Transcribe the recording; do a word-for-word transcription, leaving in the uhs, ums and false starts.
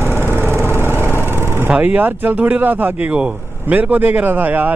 भाई यार चल थोड़ी रहा था आगे को, मेरे को देख रहा था यार।